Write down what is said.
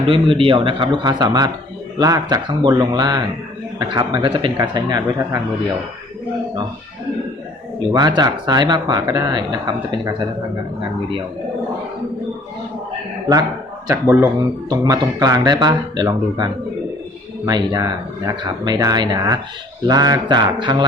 ด้วยมือเดียวนะครับ ลูกค้าสามารถลากจากข้างบนลงล่างนะครับ มันก็จะเป็นการใช้งานด้วยท่าทางมือเดียว เนาะ หรือว่าจากซ้ายมาขวาก็ได้นะครับมันจะเป็นการใช้ท่าทางงานมือเดียว ลากจากบนลงตรงมาตรงกลางได้ปะเดี๋ยวลองดูกัน ไม่ได้นะครับ ไม่ได้นะ ลากจากข้าง